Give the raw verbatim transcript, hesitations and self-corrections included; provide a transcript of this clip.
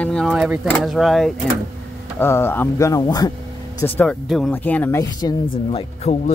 You know, everything is right, and uh, I'm gonna want to start doing like animations and like cool.